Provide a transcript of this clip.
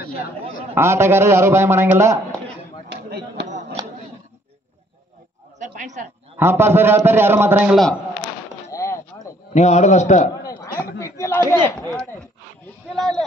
ಆಟಗಾರರು ಯಾರು ಬಾಯ್ ಮಾಡಂಗಿಲ್ಲ. ಹಂಪ ಸರ್ ಹೇಳ್ತಾರೆ, ಯಾರು ಮಾತಾಡಂಗಿಲ್ಲ, ನೀವು ಆಡೋದಷ್ಟ.